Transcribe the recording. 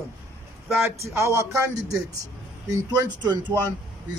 That our candidate in 2021 is